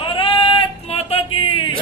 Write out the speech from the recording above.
भारत माता की।